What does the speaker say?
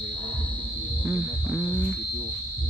อืม